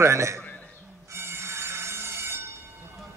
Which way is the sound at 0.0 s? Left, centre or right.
Right.